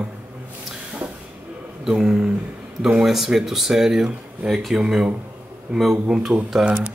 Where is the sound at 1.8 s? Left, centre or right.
Centre.